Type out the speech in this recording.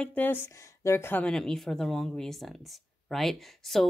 Like this, they're coming at me for the wrong reasons, right? So